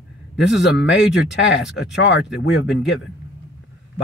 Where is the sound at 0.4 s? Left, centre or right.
Left.